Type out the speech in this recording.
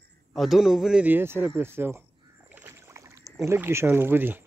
او دونه اوبه نه دي، صرف یو لږ شان اوبه دي.